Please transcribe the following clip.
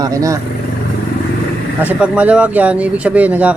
Makina. Kasi pag maluwag yan, ibig sabihin.